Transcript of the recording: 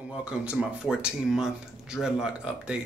Welcome to my 14-month dreadlock update.